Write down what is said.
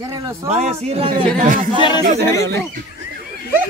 Va a decir la verdad. Cierre los ojitos.